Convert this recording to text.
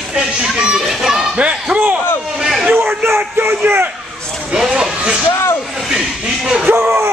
Inch you can get. Come on. Matt, come on! You are not done yet! Go up. Just keep moving. Come on!